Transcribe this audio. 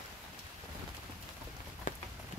(no speech)